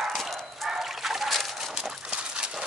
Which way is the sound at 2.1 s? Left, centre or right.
Centre.